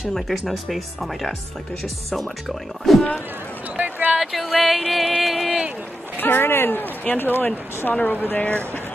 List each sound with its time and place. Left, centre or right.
0.1 s speech: centre
2.9 s speech: centre
3.7 s a sound: right
4.2 s speech: centre
6.1 s speech: left